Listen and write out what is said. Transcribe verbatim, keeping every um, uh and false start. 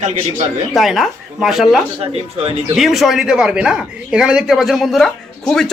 কালকে ডিম পারবে। তাই না? মাশাল্লাহ। ডিম সহ নিতে। ডিম সহ নিতে পারবে না। এখানে দেখতে পাচ্ছেন বন্ধুরা, খুবই।